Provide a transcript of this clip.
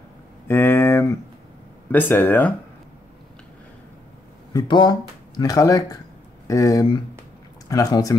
בסדר. מפה נחלק, אנחנו רוצים.